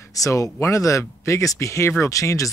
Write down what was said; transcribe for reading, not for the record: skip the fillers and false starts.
So one of the biggest behavioral changes